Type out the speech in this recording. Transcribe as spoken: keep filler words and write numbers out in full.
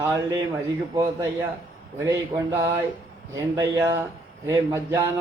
కాళ్ళేం అరిగిపోతాయా? ఒరేయ్ కొండాయ్, ఏంటయ్యా, రేపు మధ్యాహ్నం.